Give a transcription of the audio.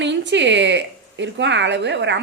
Inch இருக்கும் அளவு. ஒரு